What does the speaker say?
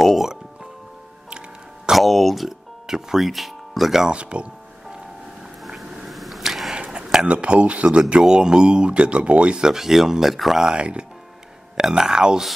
Lord, called to preach the gospel. And the posts of the door moved at the voice of him that cried, and the house